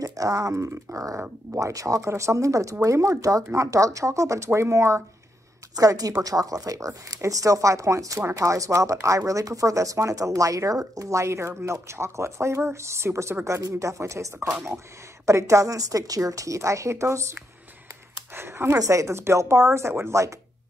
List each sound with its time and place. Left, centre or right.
0.0 s speech: right
2.0 s speech: right
5.8 s speech: right
8.2 s speech: right
13.6 s speech: right
18.3 s speech: right
18.8 s speech: right